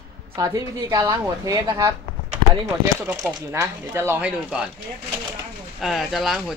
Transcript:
สาธิตวิธีการล้างหัวเทปนะครับ อันนี้หัวเทปสกปรกอยู่นะ เดี๋ยวจะลองให้ดูก่อน จะล้างหัว